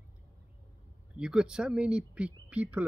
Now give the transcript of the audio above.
You got so many people.